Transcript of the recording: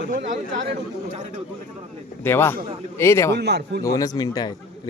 देवा, ए देवा, 2च मिनिटं आहेत.